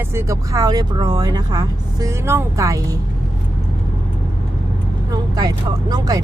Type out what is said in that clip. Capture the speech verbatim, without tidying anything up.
ซื้อกับข้าวเรียบร้อยนะคะ ซื้อน่องไก่ น่องไก่ทอดน่องไก่